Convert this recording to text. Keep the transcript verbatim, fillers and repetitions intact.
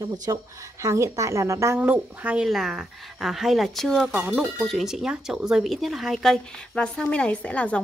Một chậu. Hàng hiện tại là nó đang nụ hay là à, hay là chưa có nụ cô chú anh chị nhá. Chậu rơi vào ít nhất là hai cây. Và sang bên này sẽ là dòng.